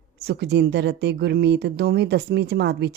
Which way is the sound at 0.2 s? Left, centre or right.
Right.